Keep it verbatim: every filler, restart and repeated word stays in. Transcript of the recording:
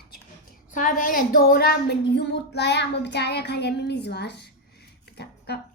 Sonra böyle doğran mı yumurtlayan mı bir tane kalemimiz var. Bir dakika.